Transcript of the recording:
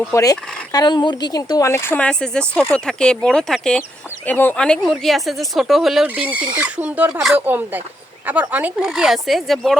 উপরে, কারণ মুরগি কিন্তু অনেক সময় আছে যে ছোট থাকে, বড় থাকে, এবং অনেক মুরগি আছে যে ছোট হলেও ডিম কিন্তু সুন্দরভাবে ওম দেয়। আবার অনেক মুরগি আছে যে বড়।